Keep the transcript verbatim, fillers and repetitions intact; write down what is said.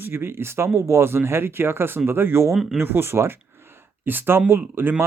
Gibi İstanbul Boğazı'nın her iki yakasında da yoğun nüfus var. İstanbul Limanı.